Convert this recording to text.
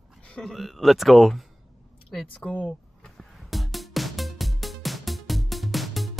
Let's go. Let's go.